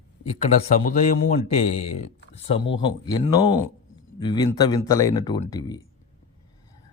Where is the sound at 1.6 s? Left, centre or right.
Left.